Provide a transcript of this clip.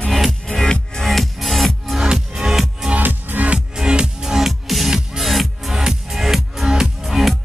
(no speech)